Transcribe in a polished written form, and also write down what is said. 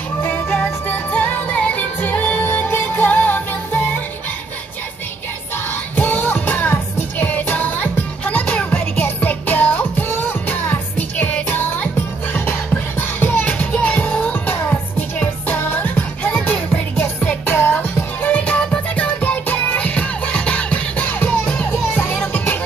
다 같이 듯한 attitude 그거면 돼. You better put your sneakers on. Put my sneakers on. 하나 둘 ready get set go. Put my sneakers on. Yeah. Put my sneakers on. 하나 둘 ready get set go. 놀러 가보자고 yeah. 자유롭게 뛰고.